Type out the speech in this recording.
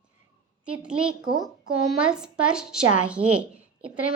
തിത്ലി കോ കോമൽ സ്പർശ് ചാഹിയേ. ഇത്രയും.